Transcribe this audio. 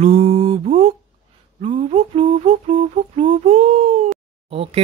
Blubuk, blubuk, blubuk, blubuk, blubuk. Oke.